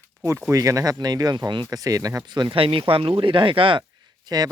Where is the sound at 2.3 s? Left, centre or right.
Right.